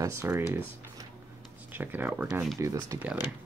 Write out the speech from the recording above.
Accessories. Let's check it out. We're going to do this together.